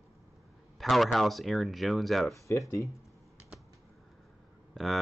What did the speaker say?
Powerhouse Aaron Jones out of 50.